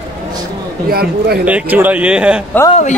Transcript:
यार पूरा हिला एक चूड़ा ये है।